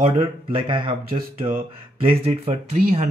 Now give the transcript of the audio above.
Order, like I have just placed it for 300.